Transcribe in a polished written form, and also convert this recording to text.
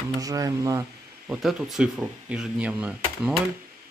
Умножаем на вот эту цифру ежедневную. 0.